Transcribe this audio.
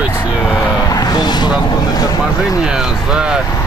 Полосу разгонное торможение за